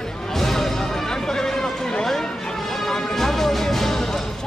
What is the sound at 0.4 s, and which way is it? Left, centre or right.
Music, centre.